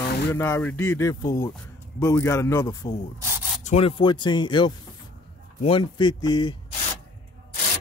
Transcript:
We done already did that Ford, but we got another Ford. 2014 F-150.